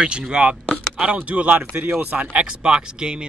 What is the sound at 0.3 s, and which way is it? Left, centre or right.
Speech, right.